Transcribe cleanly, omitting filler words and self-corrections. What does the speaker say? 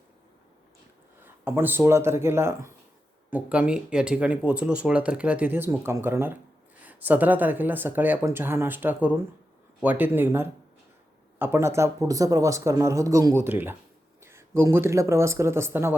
आपण 16 तारखेला मुक्कामी या ठिकाणी पोचलो. 16 तारखेला तिथेच मुक्काम करणार. 17 तारखेला सकाळी आपण चहा नाश्ता करून वाटेत निघणार. आपण आता पुढचा प्रवास करणार आहोत गंगोत्रीला. गंगोत्रीला प्रवास करत असताना.